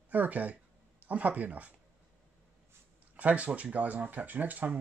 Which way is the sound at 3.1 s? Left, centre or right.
Right.